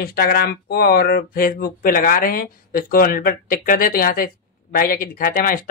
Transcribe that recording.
Instagram को और Facebook पे लगा रहे हैं, तो इसको पर टिक कर दे। तो यहाँ से बैक जाके दिखाते हैं हमारा।